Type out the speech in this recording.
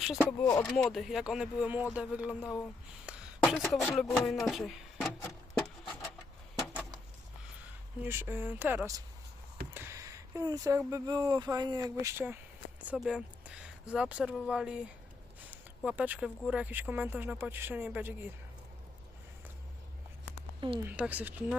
Wszystko było od młodych, jak one były młode, wyglądało. Wszystko w ogóle było inaczej niż teraz. Więc jakby było fajnie, jakbyście sobie zaobserwowali, łapeczkę w górę, jakiś komentarz na pocieszenie i będzie git. Tak się wcina.